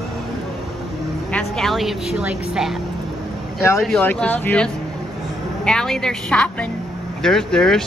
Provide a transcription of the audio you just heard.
Ask Allie if she likes that. Allie, do you like this view? Allie, they're shopping. There's.